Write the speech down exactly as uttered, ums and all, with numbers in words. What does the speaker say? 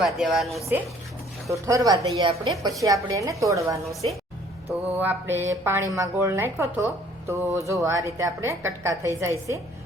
દેવાનું છે. તો ઠરવા દઈએ આપણે, પછી આપણે એને તોડવાનું છે. તો આપણે પાણીમાં ગોળ નાખ્યો હતો, તો જો આ રીતે આપણે કટકા થઈ જાય છે.